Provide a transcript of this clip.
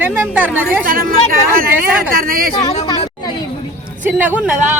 మేము ధర్నా చేసినాం. చిన్నగా ఉన్నదా?